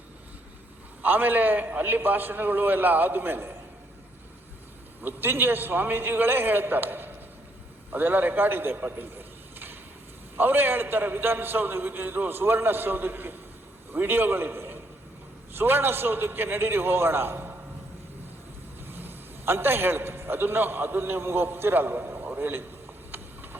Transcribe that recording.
ಆಮೇಲೆ ಅಲ್ಲಿ ಭಾಷಣಗಳು ಎಲ್ಲ ಆದಮೇಲೆ ಮೃತ್ಯುಂಜಯ ಸ್ವಾಮೀಜಿಗಳೇ ಹೇಳ್ತಾರೆ, ಅದೆಲ್ಲ ರೆಕಾರ್ಡ್ ಇದೆ ಪಾಟೀಲ್, ಅವರೇ ಹೇಳ್ತಾರೆ, ವಿಧಾನಸೌಧ ಇದು ಸುವರ್ಣಸೌಧಕ್ಕೆ ವಿಡಿಯೋಗಳಿದೆ, ಸುವರ್ಣಸೌಧಕ್ಕೆ ನಡೀರಿ ಹೋಗೋಣ ಅಂತ ಹೇಳ್ತಾರೆ. ಅದನ್ನು ನಿಮ್ಗೆ ಒಪ್ತೀರಲ್ವ ನೀವು ಅವ್ರು ಹೇಳಿದ್ದು?